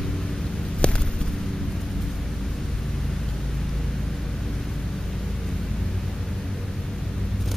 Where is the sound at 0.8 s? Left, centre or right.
Left.